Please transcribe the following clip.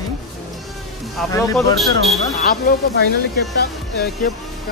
आप लोगों को बढ़ते रहूँगा। आप लोगों को फाइनली केप।